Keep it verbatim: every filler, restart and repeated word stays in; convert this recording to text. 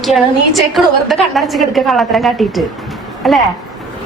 നീ ചെക്കണു വെറുതെ കണ്ണടച്ച് കിടക്ക കള്ളത്തരം കാട്ടിയിട്ട് അല്ലേ?